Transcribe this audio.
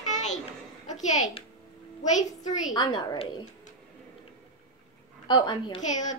Hey! Okay. Wave 3. I'm not ready. Oh, I'm here. Okay,